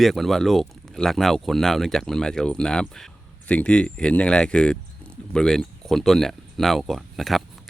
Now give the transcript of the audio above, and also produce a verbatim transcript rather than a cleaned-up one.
รียกมันว่าโรครากเน่าโคนเน่าเนื่องจากมันมาจากระบบน้ำ สิ่งที่เห็นอย่างแรกคือบริเวณโคนต้นเนี่ยเน่าก่อนนะครับ